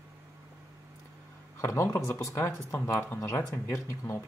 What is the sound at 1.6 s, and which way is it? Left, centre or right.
Speech, left.